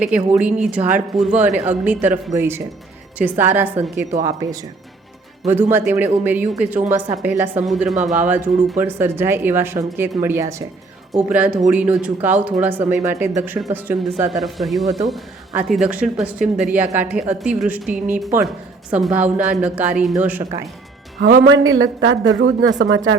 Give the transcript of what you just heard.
કે હોડીની ઝાડ પૂર્વ અને અગ્નિ તરફ ગઈ છે, જે સારા સંકેતો આપે છે. વધુમાં તેમણે ઉમેર્યું કે ચોમાસા પહેલા સમુદ્રમાં વાવાઝોડું પણ સર્જાય એવા સંકેત મળ્યા છે. ઉપરાંત હોડીનો ઝુકાવ થોડા સમય માટે દક્ષિણ પશ્ચિમ દિશા તરફ રહ્યો હતો. આથી દક્ષિણ પશ્ચિમ દરિયાકાંઠે અતિવૃષ્ટિની પણ સંભાવના નકારી ન શકાય. હવામાનને લગતા દરરોજના સમાચાર.